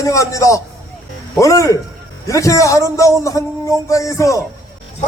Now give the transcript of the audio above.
환영합니다. 오늘 이렇게 아름다운 한용강에서.